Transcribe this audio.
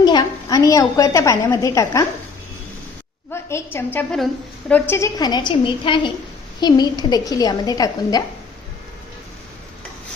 घ्या आणि या उकळत्या पाण्यामध्ये टाका व एक चमचा भरून रोजचे जे खाण्याचे मीठ आहे हे मीठ देखील यामध्ये टाकून द्या.